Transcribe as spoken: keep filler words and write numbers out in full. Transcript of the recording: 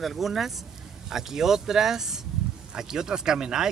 Algunas, aquí otras, aquí otras, Carmen. Ay,